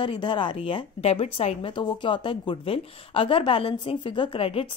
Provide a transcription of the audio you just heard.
इधर आ रही है डेबिट साइड में, तो वो क्या होता है? गुडविल। अगर balancing figure credit